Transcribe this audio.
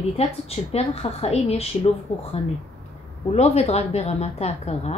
במדיטציות של פרח החיים יש שילוב רוחני. הוא לא עובד רק ברמת ההכרה.